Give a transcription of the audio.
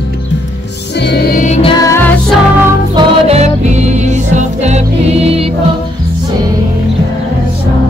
Sing a song for the peace of the people. Sing a song.